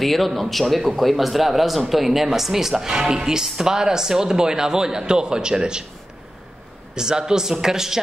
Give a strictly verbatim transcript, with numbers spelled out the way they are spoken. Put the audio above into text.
Prirodnom čovjeku koji ima zdrav razum to i nema smisla. I, i stvara se odbojna volja, to hoće reći. Zato su kršćani.